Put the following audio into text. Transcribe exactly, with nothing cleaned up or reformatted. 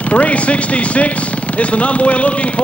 three sixty-six is the number we're looking for.